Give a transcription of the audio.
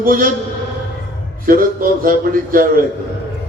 भूमिपूजन शरद पवार साहेबांनी चार वेळा केलं.